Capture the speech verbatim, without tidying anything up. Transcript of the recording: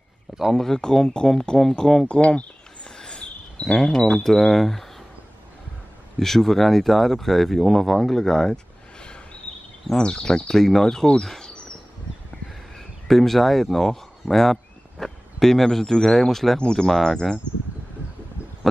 Het andere krom, krom, krom, krom, krom. He, want uh, je soevereiniteit opgeven, je onafhankelijkheid. Nou, dat klinkt nooit goed. Pim zei het nog. Maar ja, Pim hebben ze natuurlijk helemaal slecht moeten maken.